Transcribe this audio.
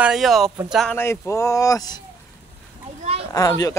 Ayo bencana iki, Bos. Ambil.